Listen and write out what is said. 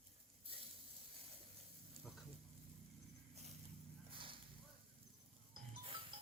Bakın.